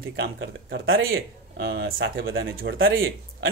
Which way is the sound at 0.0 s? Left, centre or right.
Right.